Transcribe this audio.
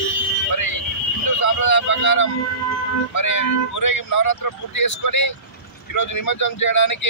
మరి హిందూ సాంప్రదాయ ప్రకారం మరి ఊరేగింపు నవరాత్రులు పూర్తి చేసుకొని ఈరోజు నిమజ్జనం చేయడానికి.